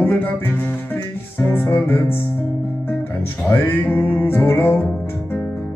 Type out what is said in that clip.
Womit hab ich dich so verletzt? Dein Schweigen so laut.